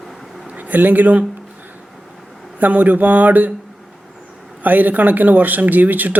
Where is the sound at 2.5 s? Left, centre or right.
Right.